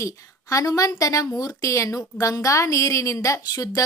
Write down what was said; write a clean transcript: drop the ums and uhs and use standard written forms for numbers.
ಹನುಮಂತನ ಮೂರ್ತಿಯನ್ನು ಗಂಗಾ ನೀರಿನಿಂದ ಶುದ್ಧ.